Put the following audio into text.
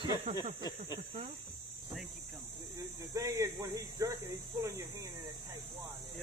Thank you, come. The thing is, when he's jerking, he's pulling your hand in that tight wire.